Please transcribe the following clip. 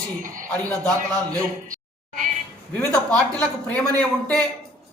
అడిగిన దాఖలాలు లేవు. వివిధ పార్టీలకు ప్రేమనే ఉంటే.